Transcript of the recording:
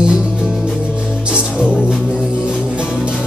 Just hold me.